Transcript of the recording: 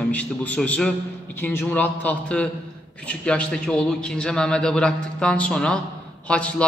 Bu sözü. 2. Murat tahtı küçük yaştaki oğlu 2. Mehmet'e bıraktıktan sonra Haçlılar